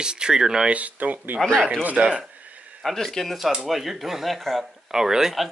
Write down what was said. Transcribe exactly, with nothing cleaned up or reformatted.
Treat her nice. Don't be breaking I'm not doing stuff. that. I'm just getting this out of the way. You're doing that crap. Oh, really? I'm